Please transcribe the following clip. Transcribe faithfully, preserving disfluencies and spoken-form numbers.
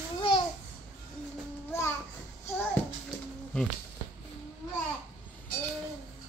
Mm.